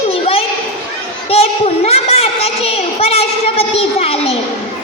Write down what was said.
निवड ते पुन्हा भारताचे उपराष्ट्रपती झाले.